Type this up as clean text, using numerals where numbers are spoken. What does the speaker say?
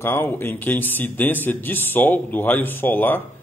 Local em que a incidência de sol, do raio solar,